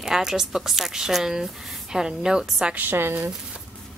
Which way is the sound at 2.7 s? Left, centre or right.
Right.